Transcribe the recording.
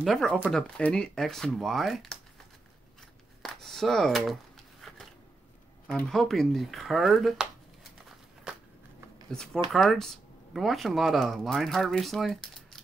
Never opened up any X and Y. So, I'm hoping the card, it's 4 cards. I've been watching a lot of Lionheart recently.